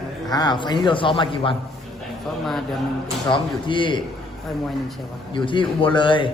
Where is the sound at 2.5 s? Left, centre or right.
Centre.